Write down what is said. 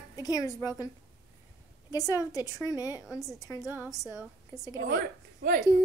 The camera's broken. I guess I'll have to trim it once it turns off, so I guess I gotta wait. Wait.